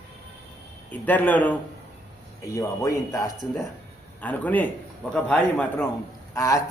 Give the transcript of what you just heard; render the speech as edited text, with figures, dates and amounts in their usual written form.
ఇద్దరిలోనూ అయ్యో అబోయ్ ఇంత ఆస్తుందా అనుకుని ఒక భార్య మాత్రం ఆ ఆస్తి.